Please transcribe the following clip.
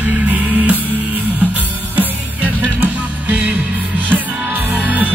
Jiným, dětem, matky, ženám, mužům.